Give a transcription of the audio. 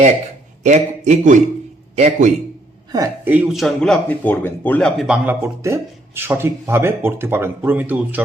এক, এক, একই, একই। হ্যাঁ, এই উচ্চারণগুলো আপনি পড়বেন, পড়লে আপনি বাংলা পড়তে সঠিকভাবে পড়তে পারবেন, প্রমিত।